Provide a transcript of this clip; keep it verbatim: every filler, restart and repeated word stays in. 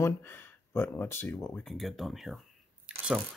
But let's see what we can get done here. So.